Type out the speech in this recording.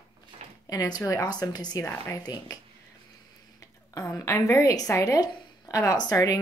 And it's really awesome to see that, I think. I'm very excited about starting